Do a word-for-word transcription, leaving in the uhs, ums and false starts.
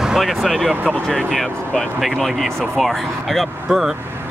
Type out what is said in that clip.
Like I said, I do have a couple jerry cans, but they can only get you so far. I got burnt.